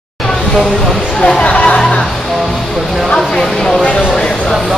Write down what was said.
Totally unskilled, but now he's learning how to.